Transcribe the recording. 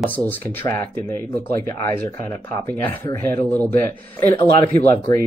Muscles contract and they look like the eyes are kind of popping out of their head a little bit. And a lot of people have